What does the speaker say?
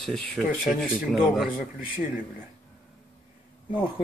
Еще То есть они с ним договор заключили, бля. Ну, хуй.